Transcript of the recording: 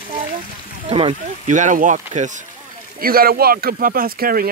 Come on. You gotta walk, cause Papa's carrying.